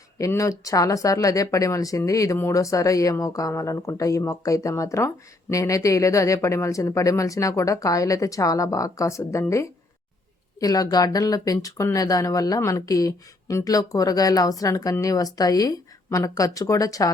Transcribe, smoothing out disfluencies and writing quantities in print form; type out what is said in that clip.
ఎన్నో చాలాసార్లు అదే పడి మలిసింది. ఇది మూడోసారి ఏమో కావాలనుకుంటా ఈ మొక్క అయితే మాత్రం. నేనైతే వేయలేదు, అదే పడి మలిసింది. పడి మలిసినా కూడా కాయలు అయితే చాలా బాగా కాసుద్దండి. ఇలా గార్డెన్లో పెంచుకునే దానివల్ల మనకి ఇంట్లో కూరగాయల అవసరానికి అన్నీ వస్తాయి. మన ఖర్చు కూడా చాలా.